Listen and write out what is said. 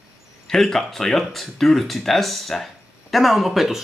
Hei katsojat, Tyrtsi tässä. Tämä on opetus.